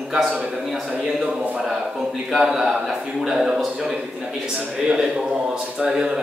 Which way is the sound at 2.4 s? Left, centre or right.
Centre.